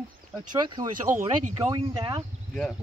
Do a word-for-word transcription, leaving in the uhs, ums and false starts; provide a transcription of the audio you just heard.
A truck who is already going there. Yeah.